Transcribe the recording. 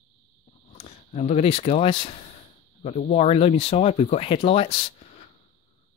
And look at this, guys. We've got the wiring loom inside. We've got headlights.